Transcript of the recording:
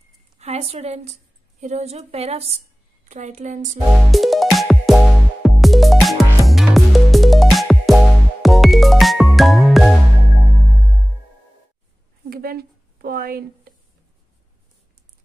Hi students, ఈరోజు pair of straight లైన్స్లో given point.